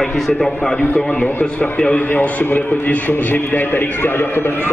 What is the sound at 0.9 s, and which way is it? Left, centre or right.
A man's voice, left.